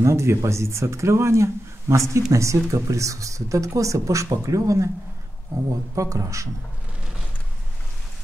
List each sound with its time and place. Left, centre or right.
0.0 s speech: right
5.9 s speech: right